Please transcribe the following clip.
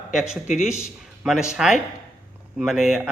130 মানে 60 মানে।